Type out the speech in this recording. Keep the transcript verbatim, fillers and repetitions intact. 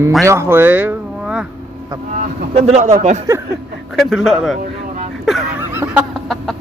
Nyoh we. Wah. Kan delok to, Bang. Kan delok to.